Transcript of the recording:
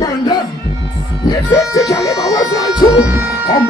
Burn them. Me 50 caliber will fly through.